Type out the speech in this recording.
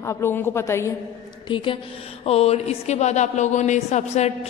आप लोगों को पता ही है, ठीक है। और इसके बाद आप लोगों ने सबसेट।